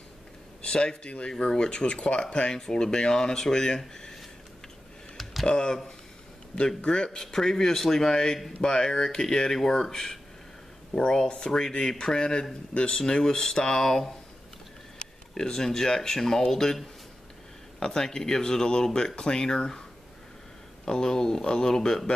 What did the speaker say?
Safety lever, which was quite painful, to be honest with you. The grips previously made by Eric at YetiWorks were all 3D printed. This newest style is injection molded. I think it gives it a little bit cleaner, a little bit better.